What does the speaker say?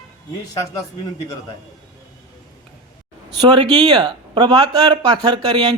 मी शासनास विनंती करत आहे. स्वर्गीय प्रभाकर पाथरकर.